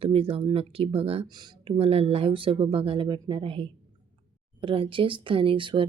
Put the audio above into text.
तुम्ही जाऊन नक्की बघा, तुम्हाला लाईव्ह सगळं बघायला भेटणार आहे. राज्य स्थानिक.